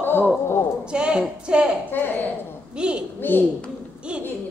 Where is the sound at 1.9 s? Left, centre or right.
Left.